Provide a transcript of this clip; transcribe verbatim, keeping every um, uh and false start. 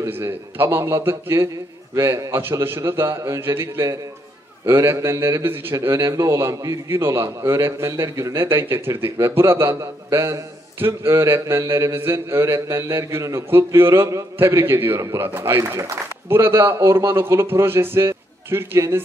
Tamamladık ki ve açılışını da öncelikle öğretmenlerimiz için önemli olan bir gün olan Öğretmenler Günü'ne denk getirdik ve buradan ben tüm öğretmenlerimizin Öğretmenler Günü'nü kutluyorum, tebrik ediyorum buradan ayrıca. Burada Orman Okulu projesi Türkiye'nin